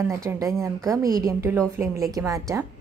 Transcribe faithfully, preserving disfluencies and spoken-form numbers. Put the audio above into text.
വന്നിട്ടുണ്ട്. ഇനി നമുക്ക് medium to law ഫ്ലെയിമിലേക്ക് മാറ്റാം.